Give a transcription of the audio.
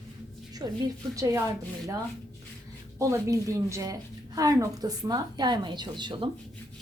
Şöyle bir fırça yardımıyla olabildiğince her noktasına yaymaya çalışalım.